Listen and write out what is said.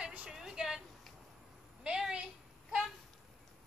I'm going to show you again. Mary, come.